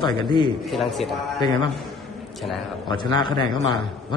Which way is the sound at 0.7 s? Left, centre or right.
Centre.